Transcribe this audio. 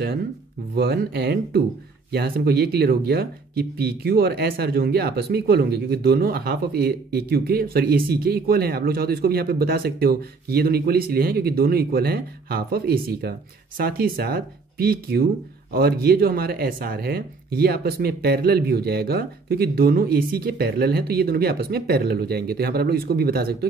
1 and 2। यहाँ से हमको ये क्लियर हो गया कि PQ और SR जो होंगे आपस में इक्वल होंगे, क्योंकि दोनों half of AQ के, सॉरी AC के इक्वल हैं। आप लोग चाहो तो इसको भी यहाँ पे बता सकते हो कि ये दोनों इक्वल इसलिए हैं क्योंकि दोनों इक्वल हैं half of AC का। साथ ही साथ PQ और ये जो हमारा SR है ये आपस में पैरेलल भी हो जाएगा, क्योंकि दोनों AC के पैरेलल हैं, तो ये दोनों भी आपस में पैरेलल हो जाएंगे। तो यहाँ पर आप लोग इसको भी बता सकते हो।